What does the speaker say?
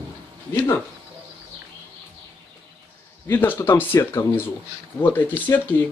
Видно? Видно, что там сетка внизу. Вот эти сетки, их